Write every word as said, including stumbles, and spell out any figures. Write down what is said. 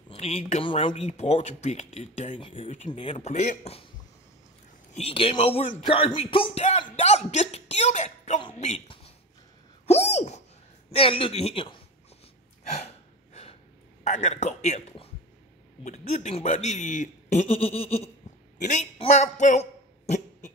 He come around these parts and fix this thing here. It's another player. He came over and charged me two thousand dollars just to kill that son of a bitch. Whoo! Now look at him. I gotta call Ethel. But the good thing about this is, it ain't my fault.